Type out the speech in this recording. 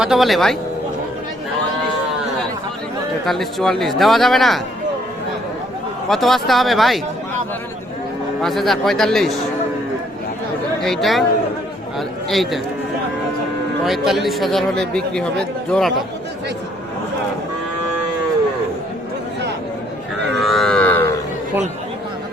কত বলে ভাই? 43 44। দেওয়া যাবে না? কত আসতে হবে ভাই? 5000 45। এইটা আর এইটা 45,000 হলে বিক্রি হবে জোড়াটা। কোন?